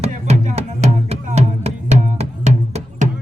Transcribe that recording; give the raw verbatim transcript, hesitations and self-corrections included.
बजान लागता।